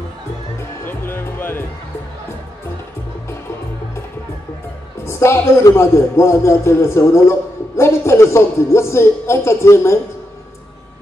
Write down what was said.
Start the rhythm again. Go ahead and tell you, say, look, let me tell you something. You see, entertainment.